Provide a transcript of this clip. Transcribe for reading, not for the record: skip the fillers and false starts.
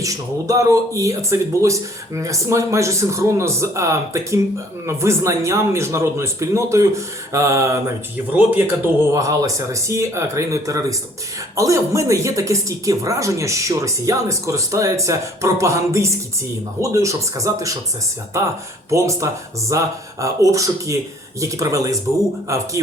Удару, і це відбулось майже синхронно з таким визнанням міжнародною спільнотою, навіть в Європі, яка довго вагалася, Росії країною терористом. Але в мене є таке стійке враження, що росіяни скористаються пропагандистськи цією нагодою, щоб сказати, що це свята помста за обшуки, які провели СБУ в Києві.